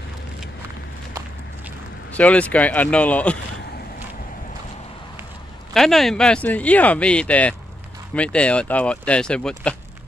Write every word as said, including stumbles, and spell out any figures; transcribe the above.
Se olisi kai nolo. Tänään en päässyt ihan viiteen videotavoitteeseen, mutta.